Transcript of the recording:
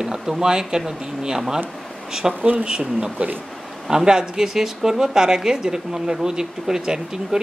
না, তোমায় কেন দিইনি আমার সকল শূন্য করে। আমরা আজকে শেষ করব, তার আগে যেরকম আমরা রোজ একটু করে চ্যান্টিং করি।